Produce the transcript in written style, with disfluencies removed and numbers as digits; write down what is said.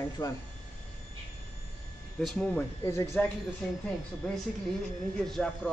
Chuan. This movement is exactly the same thing. So basically, when he gives jab cross.